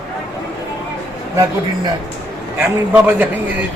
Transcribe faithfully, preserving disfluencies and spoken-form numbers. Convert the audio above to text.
না, কঠিন না। আমি বাবা জাহাঙ্গীরের।